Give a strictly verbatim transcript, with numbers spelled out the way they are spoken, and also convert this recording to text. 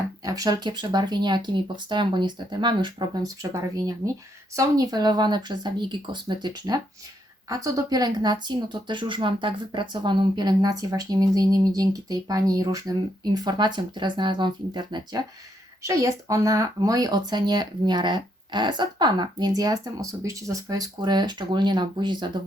Wszelkie przebarwienia, jakimi powstają, bo niestety mam już problem z przebarwieniami, są niwelowane przez zabiegi kosmetyczne. A co do pielęgnacji, no to też już mam tak wypracowaną pielęgnację właśnie między innymi dzięki tej pani i różnym informacjom, które znalazłam w internecie, że jest ona w mojej ocenie w miarę zadbana, więc ja jestem osobiście ze swojej skóry, szczególnie na buzi, zadowolona.